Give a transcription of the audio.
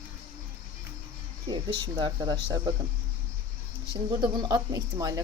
Girdi şimdi arkadaşlar, bakın. Şimdi burada bunu atma ihtimaline